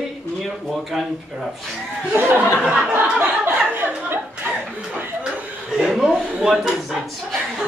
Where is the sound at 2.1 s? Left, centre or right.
Right.